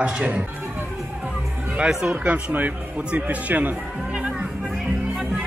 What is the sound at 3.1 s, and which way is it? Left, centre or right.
Speech, right.